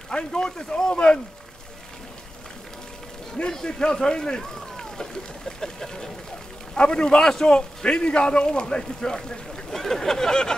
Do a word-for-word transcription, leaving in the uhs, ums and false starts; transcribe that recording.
Ein gutes Omen. Nimm sie persönlich. Aber du warst schon weniger an der Oberfläche zu erkennen.